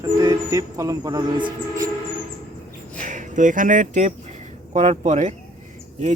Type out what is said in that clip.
Tape কলম করা রয়েছে। তো এখানে টেপ করার পরে এই